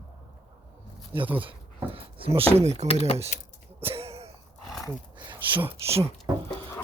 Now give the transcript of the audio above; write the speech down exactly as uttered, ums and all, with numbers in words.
Я тут з машиною ковиряюсь. Що, що?